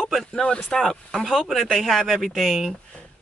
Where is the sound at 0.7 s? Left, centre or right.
Centre.